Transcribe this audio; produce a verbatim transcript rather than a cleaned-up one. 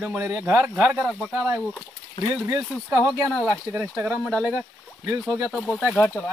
बने रहिए। घर घर घर बका रहा है वो, रील रील्स उसका हो गया ना, इंस्टाग्राम में डालेगा, रील्स हो गया तो बोलता है घर चलो।